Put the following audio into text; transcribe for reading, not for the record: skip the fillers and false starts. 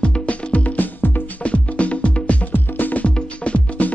(no speech)